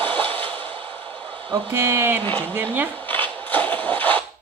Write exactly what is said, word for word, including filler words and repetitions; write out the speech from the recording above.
Ok, mình chuyển game nhé.